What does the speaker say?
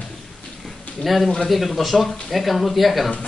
Η Νέα Δημοκρατία και το ΠΑΣΟΚ έκαναν ό,τι έκαναν.